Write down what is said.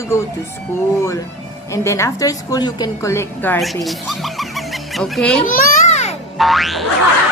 Go to school. And then after school, you can collect garbage. Okay? Come on!